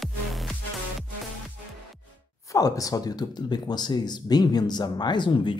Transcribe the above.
Fala pessoal do YouTube, tudo bem com vocês? Bem-vindos a mais um vídeo.